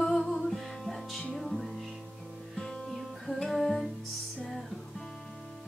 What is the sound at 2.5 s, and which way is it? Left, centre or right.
Music, centre.